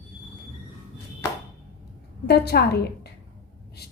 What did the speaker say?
The Chariot.